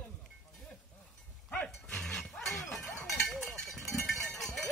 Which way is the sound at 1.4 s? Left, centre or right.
Centre.